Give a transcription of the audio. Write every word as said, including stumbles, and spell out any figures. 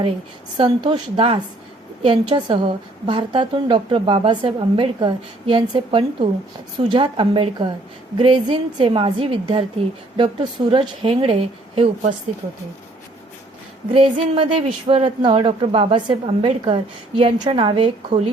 संतोष दास यांच्यासह भारतातून डॉक्टर बाबासाहेब आंबेडकर यांचे पणतू सुजात आंबेडकर, ग्रेझिनचे माजी विद्यार्थी डॉक्टर सूरज हेंगडे हे उपस्थित होते. ग्रेझिनमध्ये विश्वरत्न डॉक्टर बाबासाहेब आंबेडकर यांच्या नावे एक खोली.